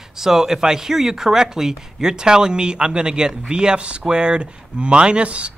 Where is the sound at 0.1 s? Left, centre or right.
Centre.